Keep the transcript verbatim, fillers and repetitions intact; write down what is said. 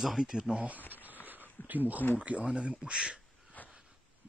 Zahlíd jednoho u té muchomůrky, ale nevím už.